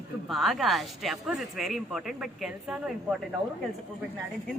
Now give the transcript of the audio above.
ಭಾಗ ಅಷ್ಟೇ. Of course it's very important, but ಕೆಲಸನೂ important. ಅವರು ಕೆಲ್ಸಕ್ಕೆ ಹೋಗ್ಬೇಕು ನಾಳೆ.